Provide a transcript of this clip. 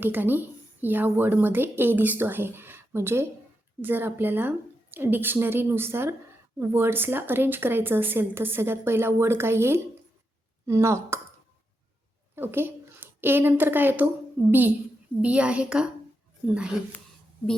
ठिकाणी या वर्डमध्ये ए दिसतो आहे. म्हणजे जर आपल्याला डिक्शनरीनुसार वर्ड्सला अरेंज करायचं असेल तर सगळ्यात पहिला वर्ड काय येईल? नॉक. ओके, ए नंतर काय येतो? बी. बी आहे का? नाही. बी.